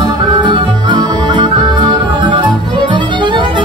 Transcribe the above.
(no speech)